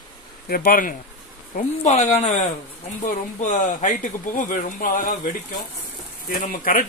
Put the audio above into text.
இதை பாருங்க, ரொம்ப அழகான, ரொம்ப ரொம்ப ஹைட்டுக்கு போகும், ரொம்ப அழகா வெடிக்கும். இது நம்ம கரெக்ட்.